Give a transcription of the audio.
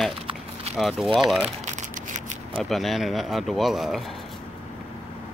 Nut Odwalla, a banana nut Odwalla.